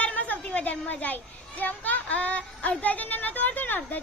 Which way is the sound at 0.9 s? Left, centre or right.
Left.